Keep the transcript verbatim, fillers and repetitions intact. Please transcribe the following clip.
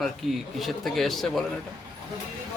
আর কি কিসের থেকে এসছে বলেন এটা?